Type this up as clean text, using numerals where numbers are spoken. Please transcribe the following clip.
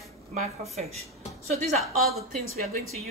Mackerel fish. So these are all the things we are going to use.